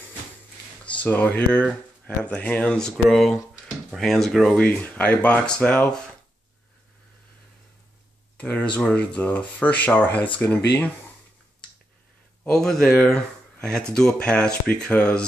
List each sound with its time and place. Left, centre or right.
0.9 s speech: left
2.7 s speech: centre
4.6 s speech: left
8.4 s speech: left
12.4 s speech: centre